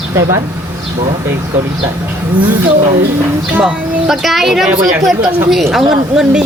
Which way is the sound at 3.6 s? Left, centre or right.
Centre.